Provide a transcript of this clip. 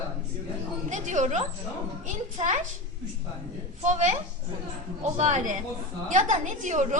Ne diyorum? Inter fove ovare. Ya da ne diyorum?